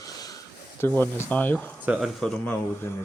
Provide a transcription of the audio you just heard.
Того не знаю. Це Альфа Ромео 1.